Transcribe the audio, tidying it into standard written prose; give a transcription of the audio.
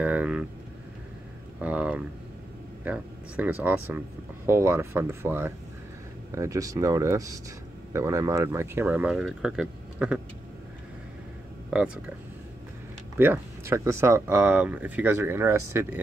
And yeah, this thing is awesome. A whole lot of fun to fly. I just noticed that when I mounted my camera, I mounted it crooked. That's okay. But yeah, check this out. If you guys are interested